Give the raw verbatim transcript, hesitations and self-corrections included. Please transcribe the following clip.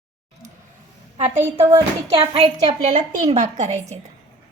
आता इथं वरती कॅप हाईटचे आपल्याला तीन भाग करायचे आहेत.